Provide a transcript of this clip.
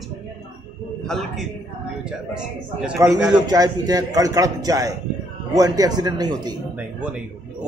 हल्की चाय बस। जैसे कड़वी लोग चाय पीते हैं, कड़क चाय, वो एंटीऑक्सीडेंट नहीं होती। नहीं, वो नहीं होती।